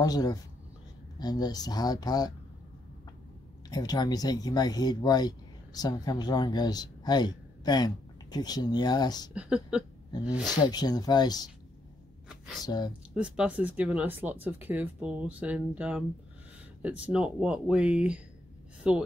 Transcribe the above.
Positive, and that's the hard part. Every time you think you make headway, someone comes along and goes, hey, bang, kicks you in the ass, and then slaps you in the face. So this bus has given us lots of curveballs, and it's not what we thought.